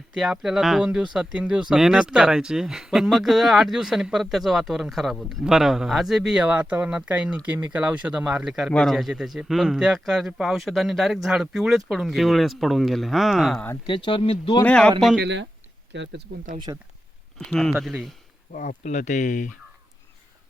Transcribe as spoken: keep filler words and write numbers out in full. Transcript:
ते आपल्याला हा. दोन दिवसात, तीन दिवसात मेहनत दिसतात. करायची. पण मग आठ दिवसांनी परत त्याचं वातावरण खराब होतं. बरोबर. आजही बी या वातावरणात काही नाही, केमिकल औषधं मारले करप्याचे बरोबर. याचे त्याचे, पण हम्म. त्या कार- औषधांनी डायरेक्ट झाड पिवळेच पडून गेले. पिवळेच पडून गेले. हा. हा, आणि त्याच्यावर मी दोन फवारण्या नाही, आपण- केल्या. करप्याचं कोणतं औषध हम्म. आता दिले? आपलं ते.